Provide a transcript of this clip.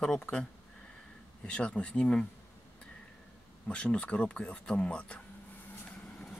Коробка. И сейчас мы снимем машину с коробкой автомат.